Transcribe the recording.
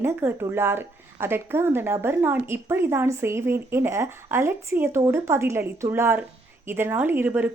கேட்டுள்ளார். அதற்கு அந்த நபர் நான் இப்படிதான் செய்வேன் என அலட்சியத்தோடு பதிலளித்துள்ளார். இதனால் இருவருக்கும்